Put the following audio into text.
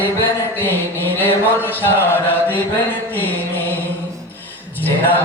দিবেন তিনি রে মন, সারা দিবেন তিনি। যে।